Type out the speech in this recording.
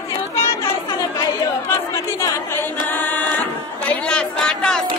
दर्शन पाइयो पशुपतिनाथैमा। कैलाशबाट।